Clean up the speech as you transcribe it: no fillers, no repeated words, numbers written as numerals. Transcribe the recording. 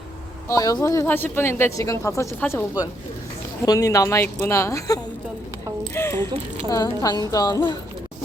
6시 40분인데 지금 5시 45분. 돈이 남아있구나. 장전, 장전? 어, 장전.